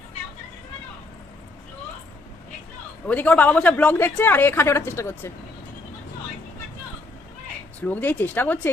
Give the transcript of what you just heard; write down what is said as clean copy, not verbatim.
ওদিকে ওর বাবা বসে ব্লগ দেখছে আর এ খাটে ওঠার চেষ্টা করছে। শ্লোক যেই চেষ্টা করছে।